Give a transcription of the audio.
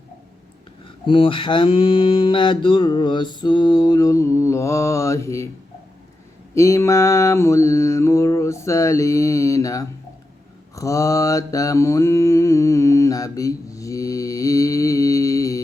মুহাম্মাদুর রাসূলুল্লাহ ইমামুল মুরসালিনা খাতামুন নাবিয়্যিন।